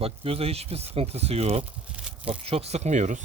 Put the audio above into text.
Bak göze hiçbir sıkıntısı yok. Bak çok sıkmıyoruz.